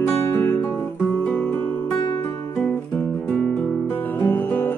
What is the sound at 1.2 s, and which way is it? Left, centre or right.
Music, left.